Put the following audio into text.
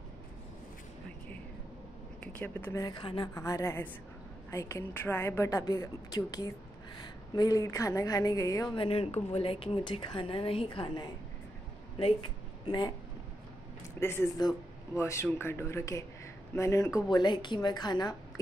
Okay, क्योंकि अभी तो मेरा खाना आ रहा है, I can try, but अभी क्योंकि मेरी लीड खाना खाने गई है और मैंने उनको बोला है कि मुझे खाना नहीं खाना है। लाइक मैं, this is the washroom का डोर, ओके। मैंने उनको बोला है कि मैं खाना।